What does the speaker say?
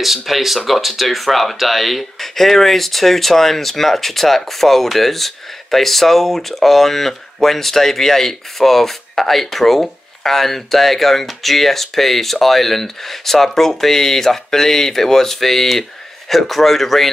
Bits and pieces I've got to do throughout the day. Here is 2 times Match Attax folders. They sold on Wednesday the 8th of April, and they're going GSP to Ireland. So I brought these, I believe it was the Hook Road Arena.